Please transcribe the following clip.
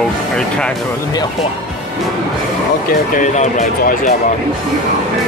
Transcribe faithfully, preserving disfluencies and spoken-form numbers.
哎，看什么是妙蛙？OK OK，那我们来抓一下吧。